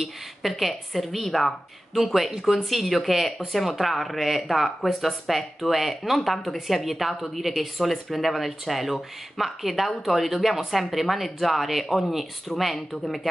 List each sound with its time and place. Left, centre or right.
0.0 s speech: centre